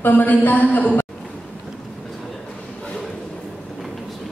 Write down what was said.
Pemerintah Kabupaten.